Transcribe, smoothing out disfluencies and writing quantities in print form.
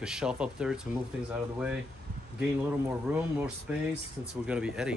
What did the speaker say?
A shelf up there to move things out of the way, gain a little more room, more space, since we're going to be adding.